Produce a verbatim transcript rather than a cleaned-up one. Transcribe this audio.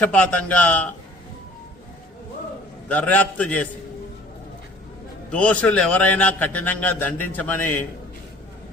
పక్షపాతంగా దర్యాప్తు చేసి దోషులు ఎవరైనా కఠినంగా దండించమని.